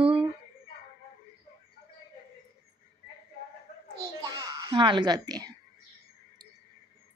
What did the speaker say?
हाँ, लगाते हैं।